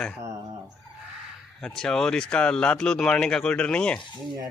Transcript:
हाँ। अच्छा, और इसका लात लूत मारने का कोई डर नहीं है? नहीं।